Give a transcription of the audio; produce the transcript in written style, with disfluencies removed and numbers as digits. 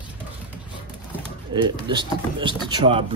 Yeah, just to try.